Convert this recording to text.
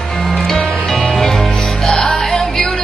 I am beautiful.